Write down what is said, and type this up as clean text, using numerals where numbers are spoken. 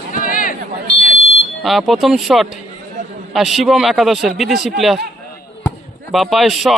প্রথম শট শিবম একাদশের বিদেশি প্লেয়ার বাপায়ের শট।